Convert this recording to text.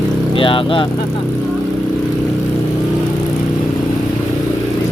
Kaya nga.